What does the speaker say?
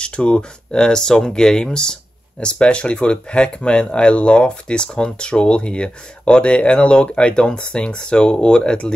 To some games, especially for the Pac-Man. I love this control here. Are they analog? I don't think so, or at